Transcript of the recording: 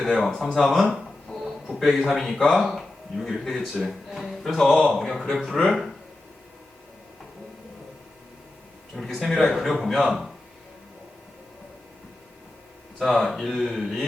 돼요? 3, 3은 9. 9 빼기 3이니까 6 이렇게 되겠지. 네. 그래서 우리가 그래프를 좀 이렇게 세밀하게 그려보면, 자, 1, 2,